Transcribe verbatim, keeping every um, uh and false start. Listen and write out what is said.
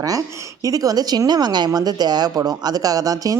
இதுக்கு வந்து சின்ன வெங்காயம் வந்து தேவைப்படும். அதுக்காக தான். சின்ன.